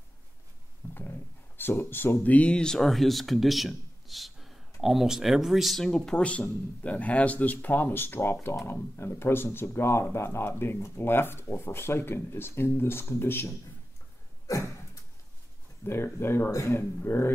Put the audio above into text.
Okay, so these are his conditions. Almost every single person that has this promise dropped on them and the presence of God about not being left or forsaken is in this condition. They are in very